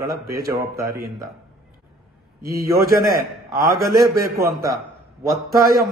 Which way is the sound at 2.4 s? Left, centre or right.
Right.